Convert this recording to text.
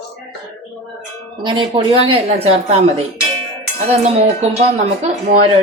അങ്ങനെ ഈ പൊടിവകയെല്ലാം ചേർത്താൽ മതി. അതൊന്ന് മൂക്കുമ്പോൾ നമുക്ക് മോര്.